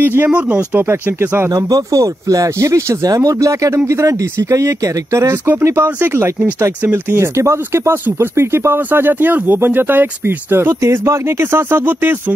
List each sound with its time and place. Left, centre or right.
0.0 s speech: right
0.3 s speech: centre
0.7 s speech: right
1.5 s speech: right
5.9 s speech: right
7.2 s speech: right
10.8 s speech: right